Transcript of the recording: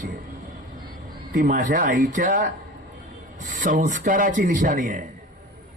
ती माझ्या आईच्या संस्काराची निशाणी आहे.